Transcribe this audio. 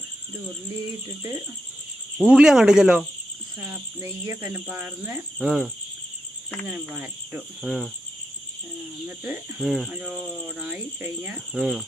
ഇത് ഉരുളിയിട്ടിട്ട്. ഉരുളി ഞാൻ കണ്ടില്ലല്ലോ. നെയ്യൊക്കെ തന്നെ പാർന്ന് ഇങ്ങനെ വരട്ടും. എന്നിട്ട് നല്ലോണായി കഴിഞ്ഞാൽ.